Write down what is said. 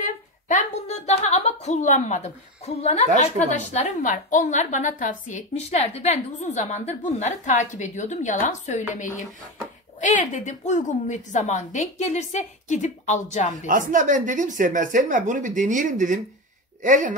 Ben bunu daha ama kullanmadım. Kullanan arkadaşlarım var. Onlar bana tavsiye etmişlerdi. Ben de uzun zamandır bunları takip ediyordum. Yalan söylemeyeyim. Eğer dedim uygun bir zaman denk gelirse gidip alacağım dedim. Aslında ben dedim Selma, Selma bunu bir deneyelim dedim. Ercan.